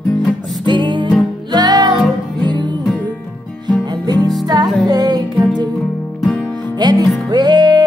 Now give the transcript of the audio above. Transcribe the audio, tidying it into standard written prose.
I still love you. At least I think I do. And these